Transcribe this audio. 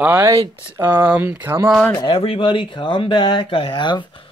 Alright, come on, everybody, come back. I have